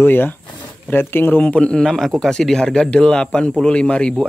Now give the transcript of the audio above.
Ya. Red King rumpun 6 aku kasih di harga 85.000